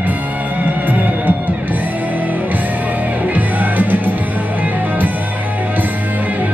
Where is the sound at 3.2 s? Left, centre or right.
Right.